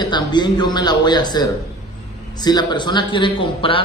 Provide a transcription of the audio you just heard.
También yo me la voy a hacer. Si la persona quiere comprar.